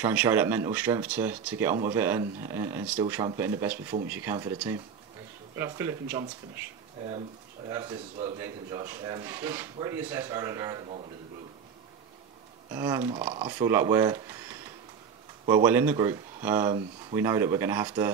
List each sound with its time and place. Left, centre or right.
0.0 s speech: centre
12.7 s speech: centre